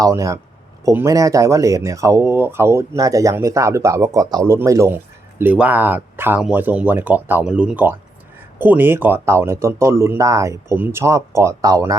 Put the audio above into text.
เนี่ยผมไม่แน่ใจว่าเลทเนี่ยเขาน่าจะยังไม่ทราบหรือเปล่าว่าเกาะเต่าลดไม่ลง หรือว่าทางมวยทรงวัวเนี่ยเกาะเต่ามันลุ้นก่อน คู่นี้เกาะเต่าในต้นๆลุ้นได้ ผมชอบเกาะเต่านะ